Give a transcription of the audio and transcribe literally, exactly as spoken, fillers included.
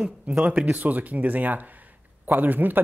Não é preguiçoso aqui em desenhar quadros muito parecidos.